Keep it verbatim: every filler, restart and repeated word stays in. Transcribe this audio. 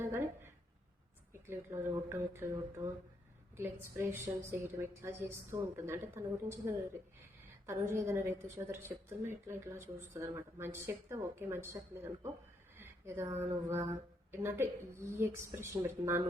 కానీ ఇట్లా ఇట్లా చూడటం, ఇట్లా చూడటం, ఇట్లా ఎక్స్ప్రెషన్స్ వేయటం ఇట్లా చేస్తూ ఉంటుంది. అంటే తన గురించి తనుజ ఏదైనా రీతు చౌదరి చెప్తున్నా ఇట్లా ఇట్లా చూస్తుంది అనమాట. మంచి చెప్తే ఓకే, మంచి చెప్పలేదు అనుకో ఏదో నువ్వు ఏంటంటే ఈ ఎక్స్ప్రెషన్ పెడుతుంది. నన్ను.